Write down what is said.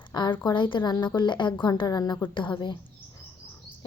আর কড়াইতে রান্না করলে 1 ঘন্টা রান্না করতে হবে।